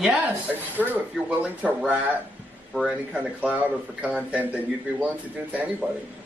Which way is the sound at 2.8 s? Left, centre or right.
Centre.